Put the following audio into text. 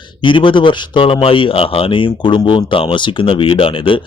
20 വർഷത്തോളമായി അഹാനയും കുടുംബവും താമസിക്കുന്ന വീടാണിത്.